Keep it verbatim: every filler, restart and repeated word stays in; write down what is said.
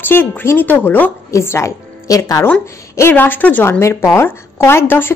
সবচেয়ে ঘৃণিত হল ইসরায়েল। এর কারণ, এই রাষ্ট্র জন্মের পর কয়েক দশক।